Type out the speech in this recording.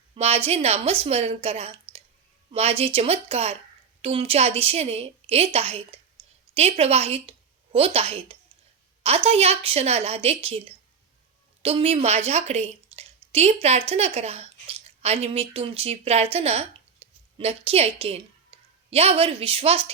माझे नामस्मरण करा. माझे चमत्कार तुमच्या दिशेने येत आहेत, ते प्रवाहित होत आहेत. आता या क्षणाला देखील तुम्ही माझ्याकडे ती प्रार्थना करा आणि मी तुमची प्रार्थना नक्की ऐकेन, यावर विश्वास.